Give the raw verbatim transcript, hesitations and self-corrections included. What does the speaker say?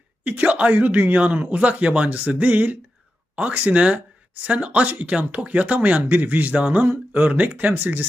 İki ayrı dünyanın uzak yabancısı değil, aksine sen aç iken tok yatamayan bir vicdanın örnek temsilcisi.